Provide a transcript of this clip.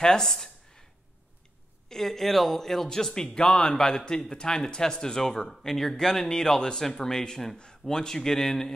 Test, it'll just be gone by the time the test is over. And you're gonna need all this information once you get in.